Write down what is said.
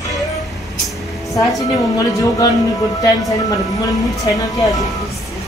साँच्ची नै म मलाई जोक गर्नुको टाइम छैन, मलाई मुड छैन क्या आज।